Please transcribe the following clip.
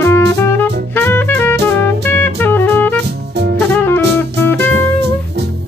(no speech)